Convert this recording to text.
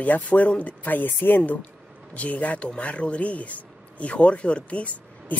Ya fueron falleciendo, llega Tomás Rodríguez y Jorge Ortiz y